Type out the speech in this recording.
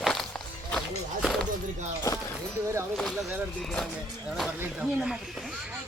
Last மட்டும் வந்திருக்கான். ரெண்டு பேரும் அவனுக்கு எல்லாம் வேலை எடுத்துருக்காங்க. அதனால வரல. நீ என்னம்மா படிக்கிற?